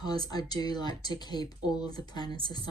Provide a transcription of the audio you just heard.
Because I do like to keep all of the planners the